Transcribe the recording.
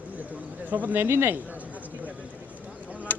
শপথ নেনই নাই।